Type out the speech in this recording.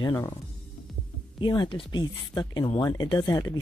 General. You don't have to be stuck in one. It doesn't have to be.